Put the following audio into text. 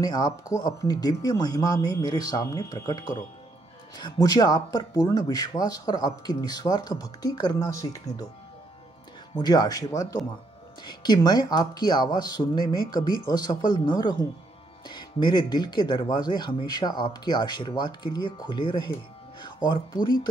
आपको अपनी दिव्य महिमा में मेरे सामने प्रकट करो। मुझे आप पर पूर्ण विश्वास और आपकी निस्वार्थ भक्ति करना सीखने दो। मुझे आशीर्वाद दो माँ कि मैं आपकी आवाज़ सुनने में कभी असफल न रहूं। मेरे दिल के दरवाजे हमेशा आपके आशीर्वाद के लिए खुले रहे और पूरी।